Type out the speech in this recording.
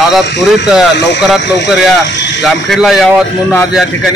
दादा त्वरित लवकरात लवकर या जामखेडला यावात म्हणून आज या ठिकाणी.